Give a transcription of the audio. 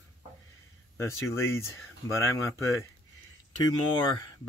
Those two leads, but I'm going to put two more.